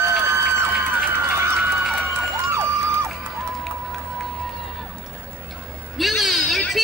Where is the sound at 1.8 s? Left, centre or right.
Centre.